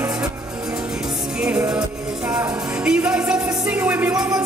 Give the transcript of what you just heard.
Are you guys up for singing with me one more